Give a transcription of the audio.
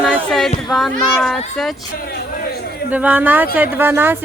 12, 12, 12, 12.